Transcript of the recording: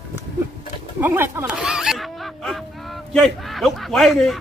Ban waya ta mana. Ke, waye ne?